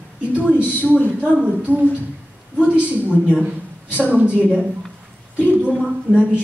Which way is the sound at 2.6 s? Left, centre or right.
Right.